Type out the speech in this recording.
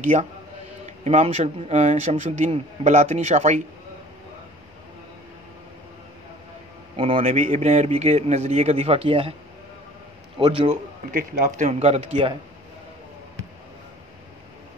किया। इमाम शमसुद्दीन बलातनी शाफ़ई, उन्होंने भी इब्न अरबी के नज़रिए का दिफा किया है और जो उनके ख़िलाफ़ थे उनका रद्द किया है।